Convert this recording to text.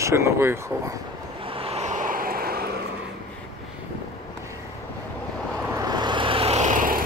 Машина выехала.